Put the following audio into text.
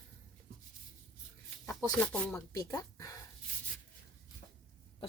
Tapos na pong magpiga.